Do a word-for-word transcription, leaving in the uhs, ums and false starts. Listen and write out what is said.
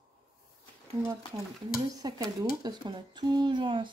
On va prendre le sac à dos parce qu'on a toujours un